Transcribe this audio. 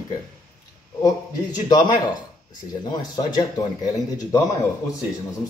De Dó maior, ou seja, não é só diatônica, ela ainda é de Dó maior, ou seja, nós vamos